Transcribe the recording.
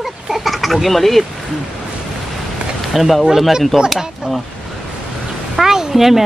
Huwag yung maliit. Ano ba ulam natin? Torta. Oh. Pie. Yan,